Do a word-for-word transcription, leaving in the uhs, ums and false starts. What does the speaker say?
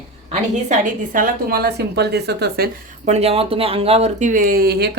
आणि ही साडी दिसायला तुम्हाला सिंपल दिसत असेल, पण जेव्हा तुम्ही अंगावरती वे- हे.